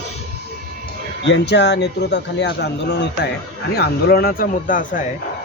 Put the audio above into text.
यांच्या नेतृत्वाखाली आज आंदोलन होत आहे आणि आंदोलनाचा मुद्दा असा आहे.